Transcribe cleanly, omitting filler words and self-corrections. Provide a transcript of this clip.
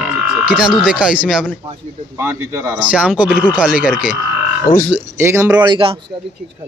कितना दूध देखा इसमें आपने? 5 लीटर। 5 लीटर आराम। शाम को बिल्कुल खाली करके। और उस एक नंबर वाली का? उसका भी खींच।